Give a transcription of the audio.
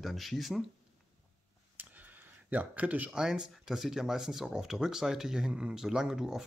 Dann schießen. Ja, kritisch 1, das seht ihr meistens auch auf der Rückseite hier hinten. Solange du auf